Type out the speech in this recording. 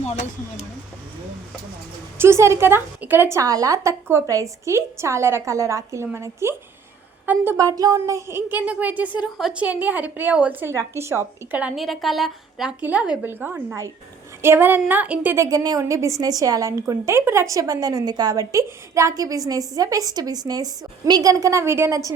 Models ఉన్నాయి madam. చూసారు కదా, ఇక్కడ చాలా తక్కువ ప్రైస్కి చాలా రకాల రాఖీలు మనకి అందుబాటులో ఉన్నాయి. ఇంకెందుకు వెయిట్ చేస్తారు? వచ్చేయండి హరిప్రియ హోల్సేల్ రాఖీ షాప్. ఇక్కడ అన్ని రకాల రాఖీలు అవైలబుల్గా ఉన్నాయి. ఎవరన్నా ఇంటి దగ్గరనే ఉండి బిజినెస్ చేయాలనుకుంటే, ఇప్పుడు రక్షాబంధన్ ఉంది కాబట్టి rakhi business is best business. మీకు కనుక నా వీడియో నచ్చిన